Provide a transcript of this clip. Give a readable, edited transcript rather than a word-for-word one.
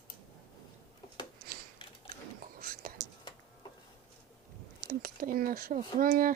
Kurde. Tam stoi nasz ochroniarz.